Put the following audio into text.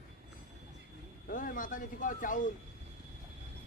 ওই মাথা নিচু কর, চাউল।